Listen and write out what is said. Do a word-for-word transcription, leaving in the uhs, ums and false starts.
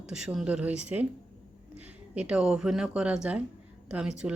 কত সুন্দর হয়েছে। এটা ওভেনও করা যায়। তো আমি চুলা।